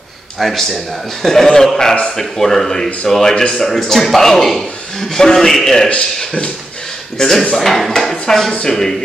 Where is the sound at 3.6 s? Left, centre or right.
Centre.